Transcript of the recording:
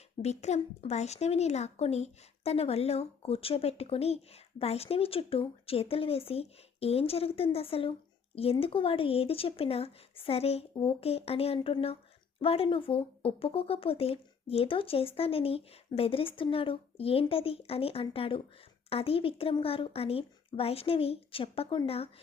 విక్రమ్ వైష్ణవిని లాక్కొని తన వల్లో కూర్చోబెట్టుకుని వైష్ణవి చుట్టూ చేతులు వేసి, ఏం జరుగుతుంది అసలు? ఎందుకు వాడు ఏది చెప్పినా సరే ఓకే అని అంటున్నావు? వాడు నువ్వు ఒప్పుకోకపోతే ఏదో చేస్తానని బెదిరిస్తున్నాడు, ఏంటది అని అంటాడు. అది విక్రమ్ గారు అని వైష్ణవి చెప్పకుండా.